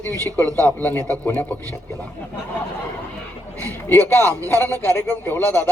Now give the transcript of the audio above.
दिवशी कळतं आपला नेता कोण्या पक्षात गेला. एका आमदारानं कार्यक्रम ठेवला दादा.